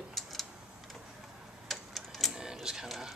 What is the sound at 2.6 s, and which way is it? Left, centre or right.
Speech, centre.